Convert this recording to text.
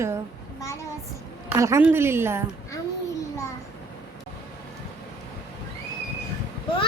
ভালো আছি। আলহামদুলিল্লাহ। আলহামদুলিল্লাহ।